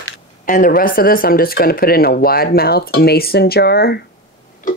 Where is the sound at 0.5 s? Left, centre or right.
Left.